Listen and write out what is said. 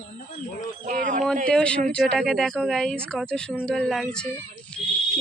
এর মধ্যেও সূর্যটাকে দেখো গাইস, কত সুন্দর লাগছে।